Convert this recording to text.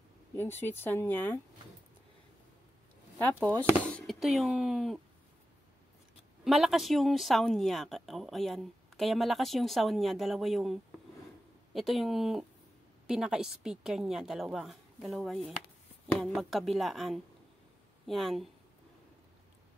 Yung switchan niya. Tapos, ito yung malakas yung sound niya. Oh, ayan. Kaya malakas yung sound niya. Dalawa yung, ito yung pinaka-speaker niya. Dalawa. Dalawa eh. Ayan, magkabilaan. Yan.